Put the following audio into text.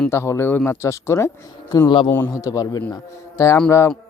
তাহলে ওই মাছ চাষ করে কোনো লাভবান হতে পারবেন না। তাই আমরা